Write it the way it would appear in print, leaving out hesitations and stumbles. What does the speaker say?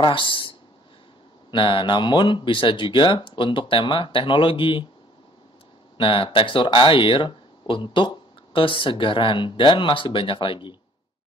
Keras. Nah, namun bisa juga untuk tema teknologi. Nah, tekstur air untuk kesegaran dan masih banyak lagi.